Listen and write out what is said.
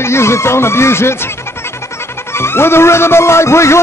Use it, don't abuse it. With the rhythm of life, we're going.